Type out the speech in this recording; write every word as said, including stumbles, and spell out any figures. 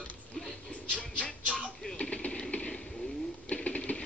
One hit, one kill.